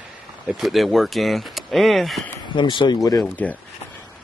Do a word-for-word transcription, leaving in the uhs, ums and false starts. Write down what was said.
They put their work in. And let me show you what else we got.